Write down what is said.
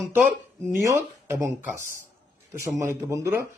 অন্তর, নিয়ত এবং কাজ। তো সম্মানিত বন্ধুরা,